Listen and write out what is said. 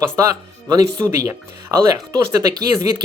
Постах, вони всюди є. Але хто ж це такі, звідки?